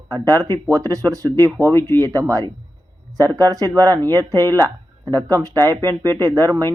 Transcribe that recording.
18થી 35 વર્ષ સુધી હોવી જોઈએ તમારી. સરકારશ્રી દ્વારા નિયત થયેલા રકમ સ્ટાઇપેન્ડ પેટે દર મહિને.